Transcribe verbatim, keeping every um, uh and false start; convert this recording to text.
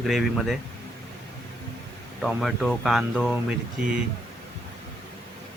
ग्रेव्हीमध्ये. टोमॅटो, कांदो, मिरची.